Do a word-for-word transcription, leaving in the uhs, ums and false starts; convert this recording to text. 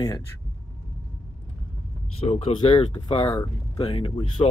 Inch. So, 'cause there's the fire thing that we saw.